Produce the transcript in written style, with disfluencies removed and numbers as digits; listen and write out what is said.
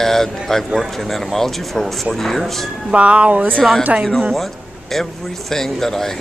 I've worked in entomology for over 40 years. Wow, it's a long time. You know what? Everything that I